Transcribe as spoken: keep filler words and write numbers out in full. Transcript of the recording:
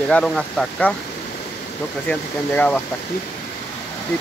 Llegaron hasta acá. Los crecientes que han llegado hasta aquí. Y